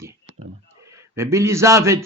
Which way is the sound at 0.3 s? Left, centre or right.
Right.